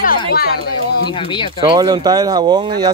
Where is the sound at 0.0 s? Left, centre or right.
Left.